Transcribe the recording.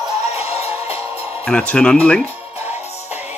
And I turn on the link.